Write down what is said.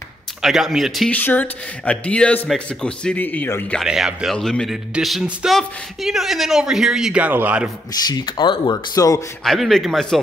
I got me a t-shirt, Adidas, Mexico City. You know, you got to have the limited edition stuff, you know, and then over here you got a lot of chic artwork. So I've been making myself